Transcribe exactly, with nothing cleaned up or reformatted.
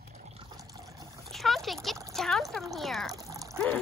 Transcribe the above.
Trying to get down from here.